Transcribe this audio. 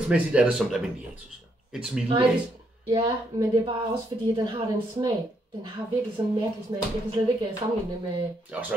Mæssigt er det som der vanilje, synes jeg. Et smil Nej, ja, men det er bare også fordi, at den har den smag. Den har virkelig sådan en mærkelig smag. Jeg kan slet ikke sammenligne det med. Og så.